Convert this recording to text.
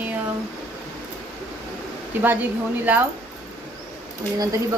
ती भाजी घेऊन लाव आणि नंतर ही.